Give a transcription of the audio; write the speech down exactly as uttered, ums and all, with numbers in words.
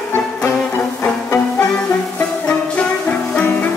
(no speech)